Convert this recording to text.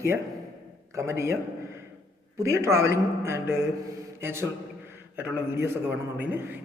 ചെയ്യുക, കമൻറ്റ് ചെയ്യുക. പുതിയ travelling and nature ആയിട്ടുള്ള വീഡിയോസൊക്കെ വേണമെന്നുണ്ടെങ്കിൽ.